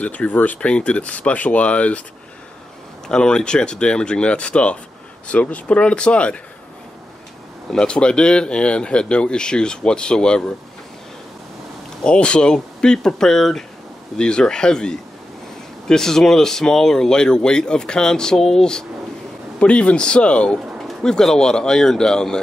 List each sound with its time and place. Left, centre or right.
0.0 s speech: left
3.1 s speech: centre
7.7 s speech: centre
12.0 s speech: centre